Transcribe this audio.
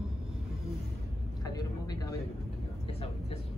Can you remove it away? Yes, away. Yes.